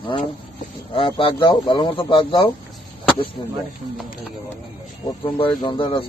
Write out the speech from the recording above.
হ্যাঁ হ্যাঁ, পাক দাও, ভালো মতো পাক দাও। বিসমিল্লাহ। প্রথমবারই ধন্দাটা।